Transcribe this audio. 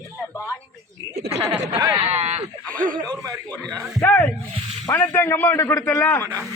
டேய், பணத்தை எங்க அம்மா கிட்ட கொடுத்தல.